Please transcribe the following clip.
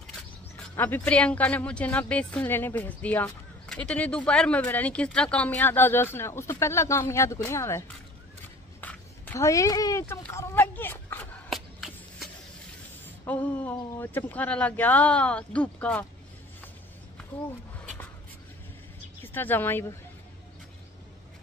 अभी प्रियंका ने मुझे ना बेसन लेने भेज दिया। इतनी दोपहर में बेरा नहीं किस तरह काम याद आ जाए उसने, उस तो पहला काम याद को नहीं आवे। हाय चमकारा लग गया, ओह चमकारा लग गया धूप का। ओह किस तरह जावा इब।